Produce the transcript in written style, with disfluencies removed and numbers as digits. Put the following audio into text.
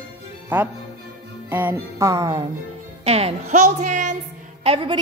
Up and arm. And hold hands. Everybody.